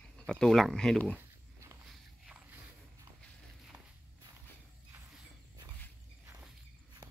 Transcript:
ประตูหลังให้ดู